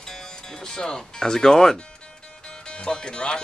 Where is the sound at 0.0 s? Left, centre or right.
Centre.